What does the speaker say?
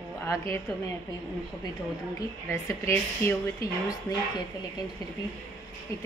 आ गए तो मैं अभी उनको भी धो दूँगी। वैसे प्रेस किए हुए थे, यूज़ नहीं किए थे, लेकिन फिर भी।